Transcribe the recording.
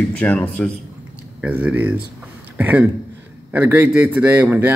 Channel says, as it is. And had a great day today. I went down.